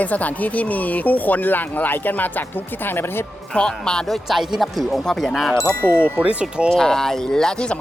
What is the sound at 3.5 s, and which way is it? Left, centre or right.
Speech, centre.